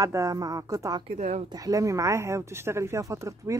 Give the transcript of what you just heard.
قاعدة مع قطعة كده وتحلمي معاها وتشتغلي فيها فترة طويلة.